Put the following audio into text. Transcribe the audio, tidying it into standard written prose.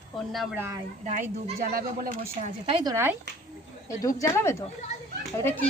ওর নাম রায়। রায় ধূপ জ্বালাবে বলে বসে আছে, তাই তো রায়? এই ধূপ জ্বালাবে তো? ওটা কি?